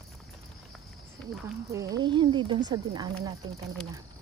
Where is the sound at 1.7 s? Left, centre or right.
Centre.